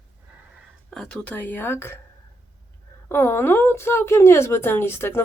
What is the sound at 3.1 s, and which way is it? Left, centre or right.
A woman's voice, left.